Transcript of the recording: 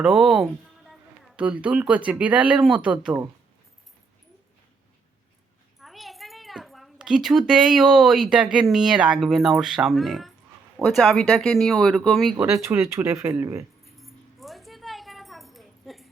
গরম তুলতুল করছে, বিড়ালের মতো তো। কিছুতেই ও ওইটাকে নিয়ে রাখবে না ওর সামনে, ও চাবিটাকে নিয়ে ওইরকমই করে ছুঁড়ে ছুঁড়ে ফেলবে।